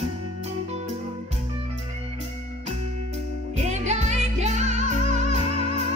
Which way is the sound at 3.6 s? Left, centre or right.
Right.